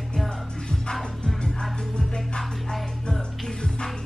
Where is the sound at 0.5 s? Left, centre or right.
Left.